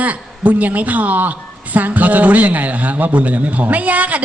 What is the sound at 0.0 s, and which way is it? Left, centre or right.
A woman's voice, right.